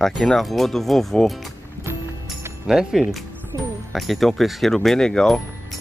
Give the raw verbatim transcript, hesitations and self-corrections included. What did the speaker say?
Aqui na rua do vovô. Né, filho? Sim. Aqui tem um pesqueiro bem legal.